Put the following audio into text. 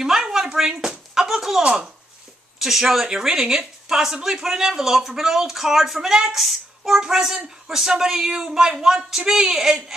You might want to bring a book along to show that you're reading it. Possibly put an envelope from an old card from an ex or a present or somebody you might want to be an